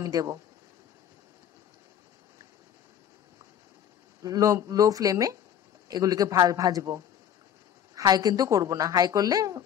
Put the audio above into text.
দেব। লো ফ্লেমে এগুলিকে ভাজবো, হাই কিন্তু করব না, হাই করলে।